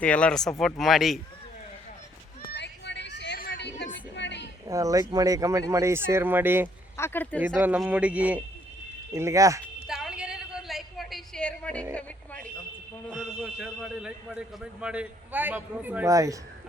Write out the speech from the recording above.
ಎಲ್ಲರೂ ಸಪೋರ್ಟ್ ಮಾಡಿ, ಲೈಕ್ ಮಾಡಿ, ಕಮೆಂಟ್ ಮಾಡಿ, ಶೇರ್ ಮಾಡಿ. ಇದು ನಮ್ಮ ಹುಡುಗಿ ಇಲ್ಲಿಗ. ದಾವಣಗೆರೆಗೂ ಲೈಕ್ ಮಾಡಿ, ಶೇರ್ ಮಾಡಿ, ಕಮೆಂಟ್ ಮಾಡಿ. ಶೇರ್ ಮಾಡಿ, ಲೈಕ್ ಮಾಡಿ, ಕಮೆಂಟ್ ಮಾಡಿ. ಬಾಯ್. ಬಾಯ್.